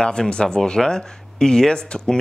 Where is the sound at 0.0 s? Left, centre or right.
Left.